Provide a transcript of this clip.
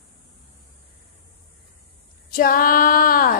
4.